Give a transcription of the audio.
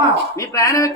మీ ప్రయాణం.